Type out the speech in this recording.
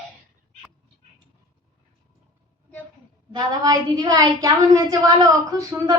দাদা ভাই, দিদি ভাই, কেমন হয়েছে বলো? খুব সুন্দর।